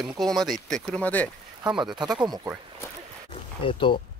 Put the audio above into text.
向こうまで行って車でハンマーで叩こうもん、これ。